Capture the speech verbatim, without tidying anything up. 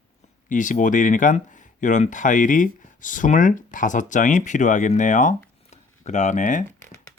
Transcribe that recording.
이십오 대 일이니까 이런 타일이 스물다섯 장이 필요하겠네요. 그 다음에.